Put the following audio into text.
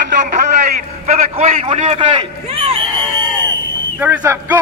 On parade for the Queen, will you agree? Yes! There is a good